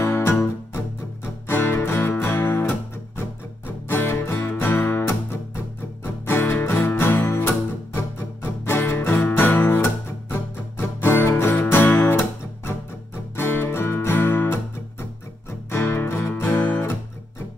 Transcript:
(no speech)